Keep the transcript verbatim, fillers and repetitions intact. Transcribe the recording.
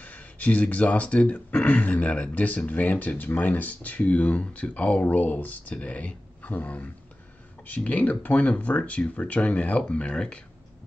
She's exhausted and at a disadvantage, minus two to all rolls today. Um, she gained a point of virtue for trying to help Merrick.